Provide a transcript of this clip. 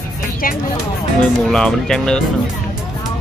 Tráng nướng. Nguyên một lò bánh tráng nướng luôn.